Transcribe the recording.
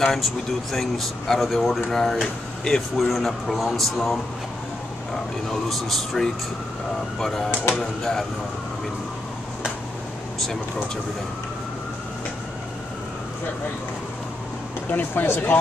Sometimes we do things out of the ordinary if we're in a prolonged slump, losing streak. But other than that, no. I mean, same approach every day. Are there any plans to call